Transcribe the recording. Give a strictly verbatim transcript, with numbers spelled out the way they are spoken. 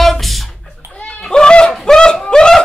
Dogs!